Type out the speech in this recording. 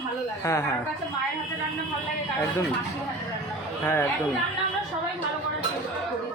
ভালো লাগে। হ্যাঁ, হ্যাঁ। কারোর কাছে মায়ের হাতের রান্না ভালো লাগে, কারোর কাছে মাসির হাতের রান্না ভালো লাগে। হ্যাঁ, একদমই। রান্না আমরা সবাই ভালো করার চেষ্টা করি।